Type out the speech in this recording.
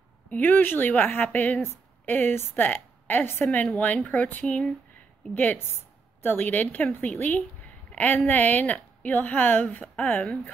Usually what happens is the SMN1 protein gets deleted completely, and then you'll have